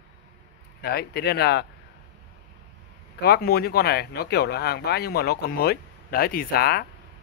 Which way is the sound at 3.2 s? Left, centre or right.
Left.